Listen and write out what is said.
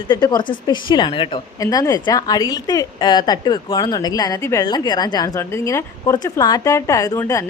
തട്ട് കുറച്ച് സ്പെഷ്യലാണ് കേട്ടോ. എന്താണെന്ന് വെച്ചാൽ അടിയിലത്തെ തട്ട് വെക്കുകയാണെന്നുണ്ടെങ്കിൽ അതിനകത്ത് വെള്ളം കയറാൻ ചാൻസ് ഉണ്ട്. ഇതിങ്ങനെ കുറച്ച് ഫ്ലാറ്റായിട്ടായതുകൊണ്ട് തന്നെ.